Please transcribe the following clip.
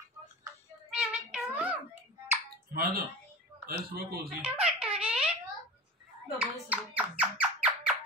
Mado, dai sabo kozi. Da bai sabo kozi.